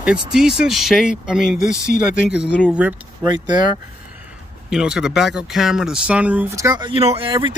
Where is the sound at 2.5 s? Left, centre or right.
Centre.